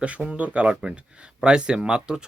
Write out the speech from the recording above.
একটা সুন্দর colour print, price same মাত্র।